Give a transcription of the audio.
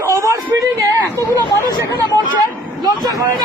Over speeding এ এতগুলো মানুষ এখানে মরছে, লজ্জা করে না?